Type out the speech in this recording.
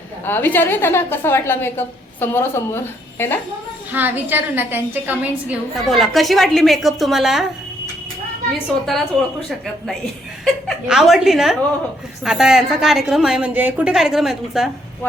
विचारूया त्यांना कसा वाटला मेकअप समोरासमोर, है ना? हा, विचारू ना, त्यांचे कमेंट्स घेऊ. तर बोला, कशी वाटली मेकअप तुम्हाला? मी स्वतःलाच ओळखू शकत नाही. आवडली ना? हो, खूप. आता यांचा कार्यक्रम आहे, म्हणजे कुठे कार्यक्रम आहे तुमचा?